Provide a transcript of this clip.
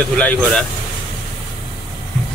धुलाई हो रहा है।